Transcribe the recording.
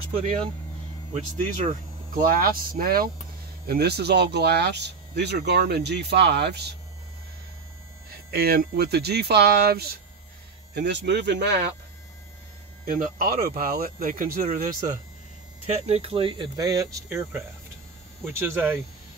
Put in, which these are glass now, and this is all glass. These are Garmin G5s. And with the G5s and this moving map in the autopilot, they consider this a technically advanced aircraft, which is a